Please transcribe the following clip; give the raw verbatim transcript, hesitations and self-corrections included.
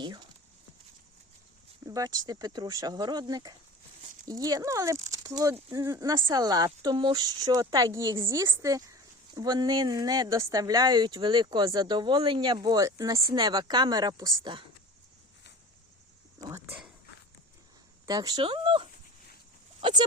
Бачите, Петруша городник є, ну, але плод... на салат, тому що так їх з'їсти вони не доставляють великого задоволення, бо насіннева камера пуста. От. Так що, ну, оце.